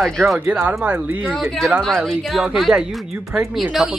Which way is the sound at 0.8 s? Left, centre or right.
Right.